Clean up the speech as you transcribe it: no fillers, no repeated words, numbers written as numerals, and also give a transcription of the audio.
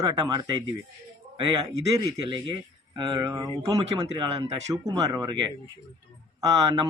ಹೋರಾಟ ಮಾಡ್ತಾ ಇದ್ದೀವಿ. ಇದೇ ರೀತಿಯಲ್ಲಿ ಉಪಮುಖ್ಯಮಂತ್ರಿಗಳಾದಂಥ ಶಿವಕುಮಾರ್ ಅವರಿಗೆ ನಮ್ಮ.